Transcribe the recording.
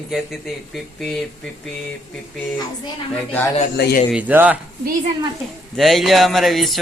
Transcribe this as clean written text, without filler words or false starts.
કહેતી હતી PP PP PP. મેં કીધું હાલ જ લઈ આવી જો. બીજન માથે. જઈ લ્યો અમારે વિશ્વ.